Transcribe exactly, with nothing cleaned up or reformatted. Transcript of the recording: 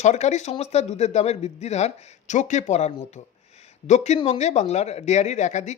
সরকারি সংস্থা দুধের দামের বৃদ্ধির হার চোখে পড়ার মতো। দক্ষিণবঙ্গে বাংলার ডেয়ারির একাধিক।